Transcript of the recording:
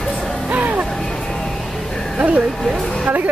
Dat leuk, hè?